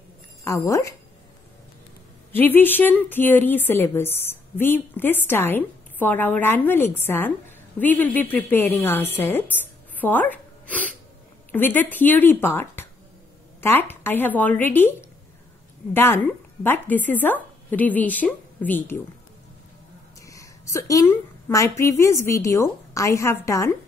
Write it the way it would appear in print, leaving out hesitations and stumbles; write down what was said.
Our revision theory syllabus. This time for our annual exam, we will be preparing ourselves with the theory part that I have already done, but this is a revision video. So in my previous video, I have done